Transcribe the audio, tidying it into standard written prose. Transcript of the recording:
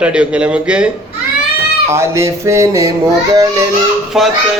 വെക്കല്ലേ നമുക്ക്? അലിഫിന് മുകളിൽ.